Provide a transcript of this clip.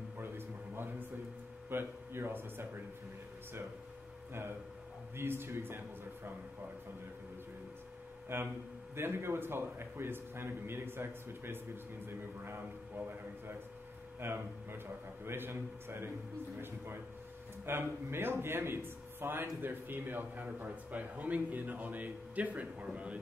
Or at least more homogeneously, but you're also separated from your neighbors. So these two examples are from aquatic fungi for those reasons. They undergo what's called equus planogametic sex, which basically just means they move around while they're having sex. Motile copulation, exciting, exclamation point. Male gametes find their female counterparts by homing in on a different hormone, a